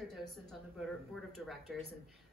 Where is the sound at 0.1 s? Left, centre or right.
Centre.